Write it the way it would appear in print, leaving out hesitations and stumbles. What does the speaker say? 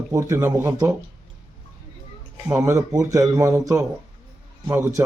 పూర్తి నమ్మకంతో, మా మీద పూర్తి అభిమానంతో మాకు.